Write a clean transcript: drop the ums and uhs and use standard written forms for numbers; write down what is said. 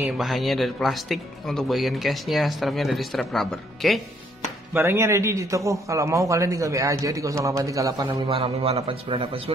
Bahannya dari plastik, untuk bagian case-nya, strapnya dari strap rubber. Oke. Barangnya ready di toko. Kalau mau kalian tinggal WA aja di 083865658989.